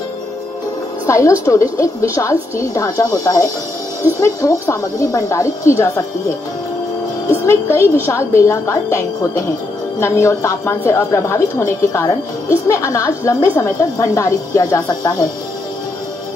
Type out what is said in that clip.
Silo storage एक विशाल steel ढांचा होता है जिसमें थोक सामग्री भंडारित की जा सकती है। इसमें कई विशाल बेलनाकार टैंक होते हैं। नमी और तापमान से अप्रभावित होने के कारण इसमें अनाज लंबे समय तक भंडारित किया जा सकता है।